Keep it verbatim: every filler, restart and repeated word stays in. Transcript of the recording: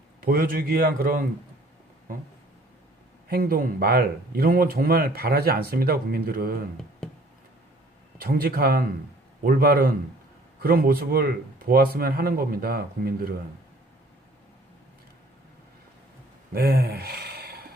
보여주기 위한 그런 어? 행동, 말 이런 건 정말 바라지 않습니다. 국민들은 정직한 올바른 그런 모습을 보았으면 하는 겁니다. 국민들은. 네.